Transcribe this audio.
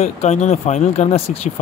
का इन्होंने फाइनल करना है। 65।